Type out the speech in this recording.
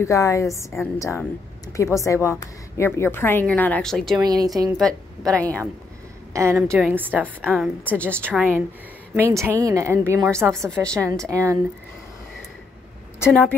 Guys, and people say, well, you're praying, you're not actually doing anything, but I am, and I'm doing stuff to just try and maintain and be more self-sufficient and to not be.